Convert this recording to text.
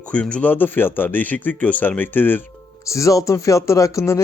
Kuyumcularda fiyatlar değişiklik göstermektedir. Siz altın fiyatları hakkında ne